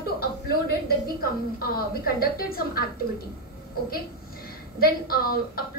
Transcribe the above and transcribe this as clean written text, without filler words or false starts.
To upload it that we conducted some activity. Okay, then upload.